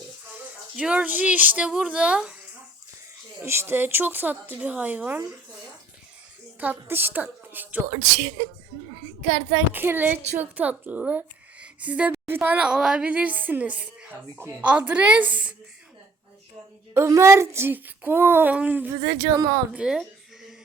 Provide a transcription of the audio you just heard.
Georgie işte burada. İşte çok tatlı bir hayvan. Tatlış tatlış Georgie. Kertenkele çok tatlı. Siz de bir tane alabilirsiniz. Tabii ki. Adres Ömercik.com, bir de Can abi.